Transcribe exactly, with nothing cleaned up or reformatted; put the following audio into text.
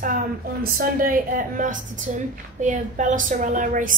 Um, on Sunday at Masterton, we have Bella Sorella race.